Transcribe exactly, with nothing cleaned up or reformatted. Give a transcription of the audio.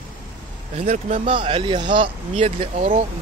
هنا الكمامة عليها مية les euros.